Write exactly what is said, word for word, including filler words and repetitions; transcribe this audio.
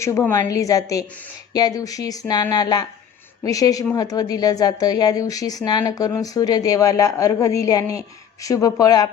शुभ मानली जाते. या दिवशी स्नानाला विशेष महत्त्व दिलं जातं. या दिवशी स्नान करून सूर्यदेवाला अर्घ दिल्याने शुभ फळ.